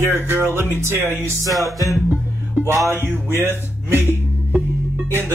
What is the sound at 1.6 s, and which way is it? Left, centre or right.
Music, left.